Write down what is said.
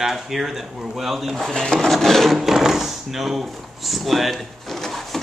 Got here that we're welding today is a snow sled.